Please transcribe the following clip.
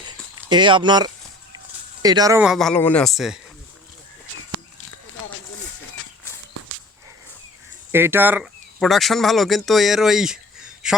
এ আপনার এটারও ভালো মনে আছে। এটার প্রোডাকশন ভালো, কিন্তু এর ওই।